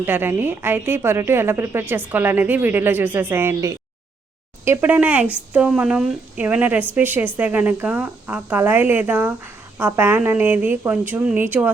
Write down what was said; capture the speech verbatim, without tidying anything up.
ఉంటారని. అయితే ఈ పరోటా ఎలా ప్రిపేర్ చేసుకోవాలనేది వీడియోలో చూసేసేయండి. ఎప్పుడైనా ఎగ్స్తో మనం ఏమైనా రెసిపీస్ చేస్తే కనుక ఆ కళాయి లేదా ఆ ప్యాన్ అనేది కొంచెం నీచు.